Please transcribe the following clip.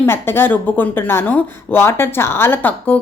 మెత్తగా రుబ్బుకుంటున్నాను. వాటర్ చాలా తక్కువ.